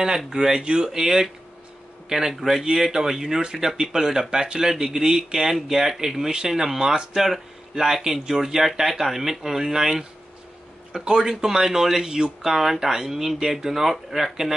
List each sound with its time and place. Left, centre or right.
0.3 s speech: centre
11.1 s speech: centre